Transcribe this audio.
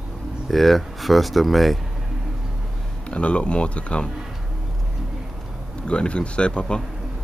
Yeah, 1st of May. And a lot more to come. You got anything to say, Papa?